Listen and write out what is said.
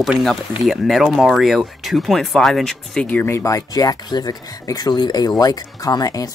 Opening up the Metal Mario 2.5-inch figure made by Jakks Pacific. Make sure to leave a like, comment, and